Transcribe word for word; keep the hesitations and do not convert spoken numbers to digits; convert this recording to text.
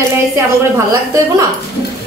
আইছে, আমার করে ভালো লাগতে হইব না।